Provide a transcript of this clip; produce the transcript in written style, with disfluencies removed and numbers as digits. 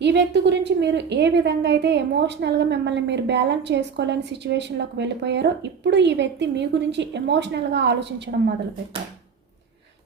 ఈ వ్యక్తి గురించి మీరు ఏ విధంగా అయితే ఎమోషనల్గా మిమ్మల్ని మీరు బ్యాలెన్స్ చేసుకోలేని సిచ్యువేషన్లోకి వెళ్ళిపోయారో, ఇప్పుడు ఈ వ్యక్తి మీ గురించి ఎమోషనల్గా ఆలోచించడం మొదలుపెట్టారు.